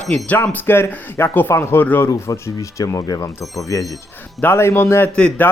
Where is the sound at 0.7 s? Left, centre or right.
Left.